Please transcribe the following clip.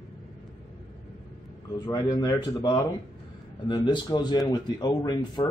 Goes right in there to the bottom. And then this goes in with the O-ring first.